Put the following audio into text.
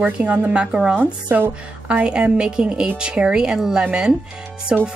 Working on the macarons, so I am making a cherry and lemon. So